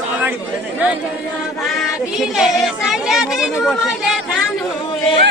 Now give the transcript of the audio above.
भाभीले साइले दिनु मैले खानु।